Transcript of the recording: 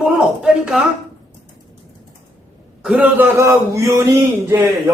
없다니까. 그러다가 우연히 이제.